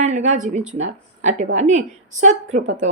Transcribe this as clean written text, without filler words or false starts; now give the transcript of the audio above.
జీవించున్నారు. అట్టి వారిని సత్కృపతో.